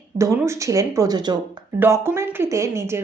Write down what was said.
ধনুষ ছিলেন প্রযোজক। ডকুমেন্টারিতে নিজের